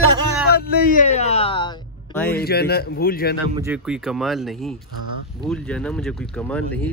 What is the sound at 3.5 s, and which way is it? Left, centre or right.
Speech, centre.